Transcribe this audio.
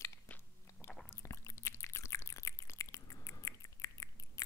(no speech)